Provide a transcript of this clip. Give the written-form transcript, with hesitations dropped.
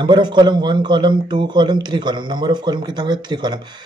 Number of column 1 column, 2 column, 3 column. Number of column कितना हो गया? 3 column.